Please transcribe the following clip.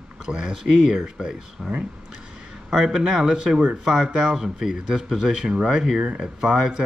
Class E airspace. All right. All right, but now let's say we're at 5,000 feet at this position right here at 5,000.